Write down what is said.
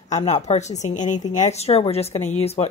I'm not purchasing anything extra. We're just going to use what